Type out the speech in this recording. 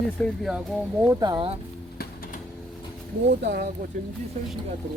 설비하고 모다하고 전기 설비가 들어.